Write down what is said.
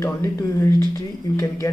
Only 2 USDT you can get.